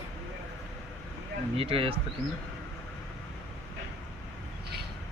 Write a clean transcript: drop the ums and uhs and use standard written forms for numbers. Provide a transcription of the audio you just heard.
నీట్గా చేస్తా కింద.